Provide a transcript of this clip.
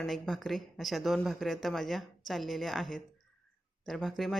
एक भाकरी, अशा दोन भाकरी आता माझ्या चाललेल्या आहेत. तर भाकरी.